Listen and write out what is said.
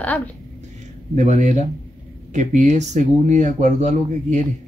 De manera que pide según y de acuerdo a lo que quiere.